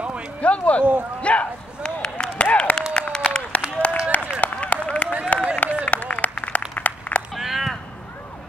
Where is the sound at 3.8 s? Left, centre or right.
Left.